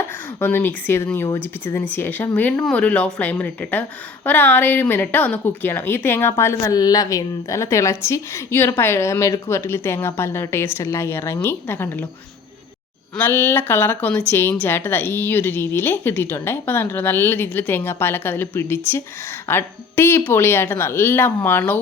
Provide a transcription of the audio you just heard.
ഒന്ന് മിക്സ് ചെയ്തൊന്ന് യോജിപ്പിച്ചതിന് ശേഷം വീണ്ടും ഒരു ലോ ഫ്ലെയിമിലിട്ടിട്ട് ഒരു 6-7 മിനിറ്റ് ഒന്ന് കുക്ക് ചെയ്യണം. ഈ തേങ്ങാപ്പാൽ നല്ല വെന്ത് നല്ല തിളച്ച് ഈ ഒരു മെഴുക്ക് പുരട്ടിയിൽ തേങ്ങാപ്പാലിന്റെ ടേസ്റ്റ് എല്ലാം ഇറങ്ങി. ഇതാ കണ്ടല്ലോ, നല്ല കളറൊക്കെ ഒന്ന് ചേഞ്ച് ആയിട്ട് ഈ ഒരു രീതിയിൽ കിട്ടിയിട്ടുണ്ട്. ഇപ്പോൾ കണ്ടല്ലോ, നല്ല രീതിയിൽ തേങ്ങാപ്പാലൊക്കെ അതിൽ പിടിച്ച് അടിപൊളിയായിട്ട് നല്ല മണവും.